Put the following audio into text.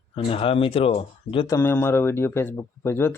અને હા મિત્રો, જો તમે અમારો વિડીયો ફેસબુક ઉપર જોતા